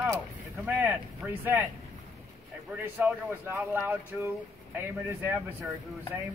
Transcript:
The command, present. A British soldier was not allowed to aim at his adversary. If he was aimed